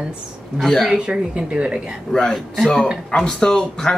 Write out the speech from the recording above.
I'm pretty sure he can do it again. Right. So I'm still kind